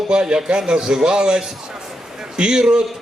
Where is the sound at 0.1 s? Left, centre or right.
Right.